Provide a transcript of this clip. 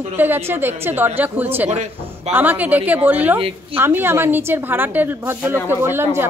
ঢুকতে গেছে, দেখছে দরজা খুলছে না। আমাকে ডেকে বলল, আমি আমার নিচের ভাড়াটের ভদ্রলোককে বললাম যে।